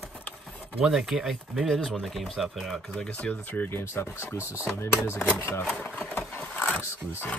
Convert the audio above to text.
One that maybe it is one that GameStop put out, because I guess the other three are GameStop exclusive, so maybe it is a GameStop exclusive.